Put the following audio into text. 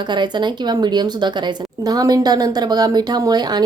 करायचा नाही किंवा मीडियमसुद्धा करायचा नाही. 10 मिनिटानंतर बघा मिठामुळे आणि